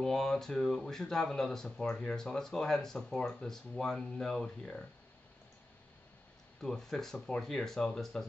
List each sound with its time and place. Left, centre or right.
0.0 s speech: centre
6.6 s speech: centre